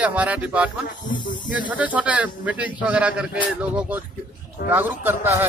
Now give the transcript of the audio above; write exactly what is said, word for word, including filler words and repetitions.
हमारा डिपार्टमेंट ये छोटे छोटे मीटिंग्स वगैरह करके लोगों को जागरूक करता है।